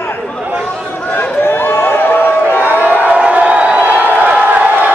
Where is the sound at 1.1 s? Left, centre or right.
Left.